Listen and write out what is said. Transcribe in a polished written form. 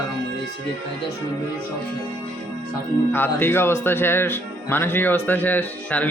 এই সিগারেট খাইতে শরীর সব শেষ। আর্থিক অবস্থা শেষ, মানসিক অবস্থা শেষ, শারীরিক।